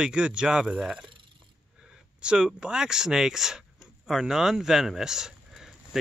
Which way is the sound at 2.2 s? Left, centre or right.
Centre.